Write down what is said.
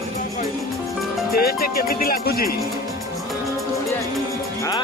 Test କେମିତି ଲାଗୁଛି?